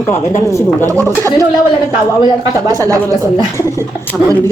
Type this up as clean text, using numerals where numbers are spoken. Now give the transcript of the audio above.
Tawagan dahil si Lula. Si Lola wala nagtawa, wala nakataba sa lago na sila.